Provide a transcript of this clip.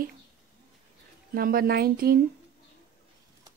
Number 19.